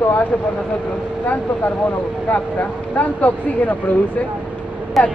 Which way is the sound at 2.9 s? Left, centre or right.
Left.